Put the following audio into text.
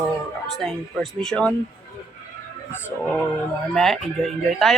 Tapos na yung first mission. So, mamaya, enjoy, enjoy tayo.